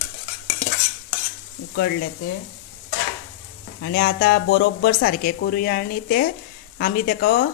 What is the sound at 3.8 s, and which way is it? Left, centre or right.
A woman's voice, left.